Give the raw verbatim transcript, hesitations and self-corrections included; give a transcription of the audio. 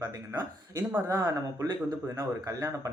பார்த்தீங்கன்னா, இந்த மாரி தான் நம்ம புள்ளைக்கு வந்து பார்த்தீங்கன்னா ஒரு கல்யாணம்.